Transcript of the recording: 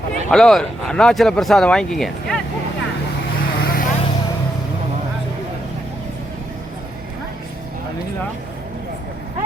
Hello, Arunachal பிரசாதம் வாங்கிக்கிங்க.